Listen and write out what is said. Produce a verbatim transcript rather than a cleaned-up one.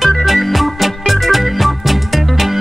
(no speech)